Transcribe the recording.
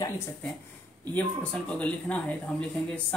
क्या लिख सकते हैं, ये पोर्शन को अगर लिखना है तो हम लिखेंगे।